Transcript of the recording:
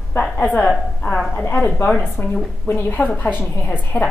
But as an added bonus, when you have a patient who has headache,